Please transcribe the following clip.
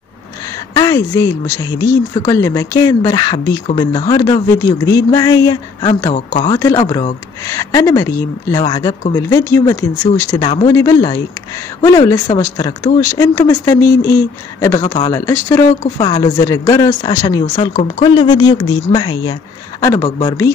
أعزائي المشاهدين في كل مكان، برحب بيكم النهاردة في فيديو جديد معايا عن توقعات الأبراج. أنا مريم، لو عجبكم الفيديو ما تنسوش تدعموني باللايك، ولو لسه ما اشتركتوش أنتم مستنيين إيه؟ اضغطوا على الاشتراك وفعلوا زر الجرس عشان يوصلكم كل فيديو جديد معايا. أنا بكبر بيكم.